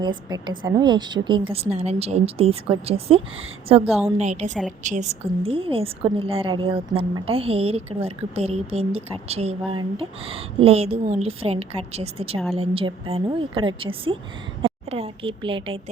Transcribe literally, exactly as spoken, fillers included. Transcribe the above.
వేసి పెట్టేశాను. యశుకి ఇంకా స్నానం చేయించి తీసుకొచ్చేసి, సో గౌన్ అయితే సెలెక్ట్ చేసుకుంది. వేసుకుని ఇలా రెడీ అవుతుంది అనమాట. హెయిర్ ఇక్కడ వరకు పెరిగిపోయింది, కట్ చేయవా అంటే లేదు, only front cut చేస్తే చాలని చెప్పాను. ఇక్కడ వచ్చేసి రాఖీ ప్లేట్ అయితే.